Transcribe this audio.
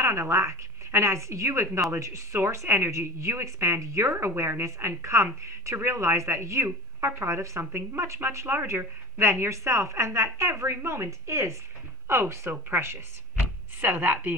On a lack. And as you acknowledge source energy, you expand your awareness and come to realize that you are part of something much, much larger than yourself, and that every moment is oh so precious. So that being